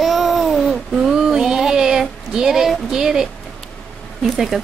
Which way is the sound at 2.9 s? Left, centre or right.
Centre.